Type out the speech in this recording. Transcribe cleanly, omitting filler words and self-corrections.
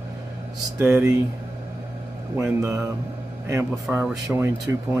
Steady when the amplifier was showing 2.